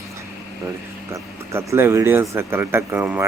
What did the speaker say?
ನೋಡಿ, ಕತ್ಲೆ ವೀಡಿಯೋಸ್ ಕರೆಕ್ಟಾಗಿ.